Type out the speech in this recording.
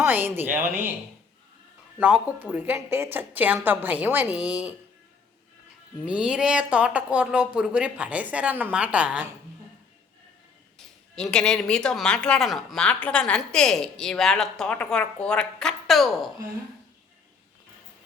అయింది. ఏమని? నాకు పురుగంటే చచ్చేంత భయం అని. మీరే తోటకూరలో పురుగుని పడేశారన్నమాట. ఇంక నేను మీతో మాట్లాడను, మాట్లాడను అంతే. ఈవేళ తోటకూర కూర కట్టు.